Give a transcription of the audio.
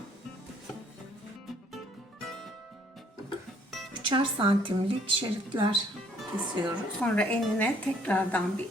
3'er santimlik şeritler kesiyoruz. Sonra enine tekrardan bir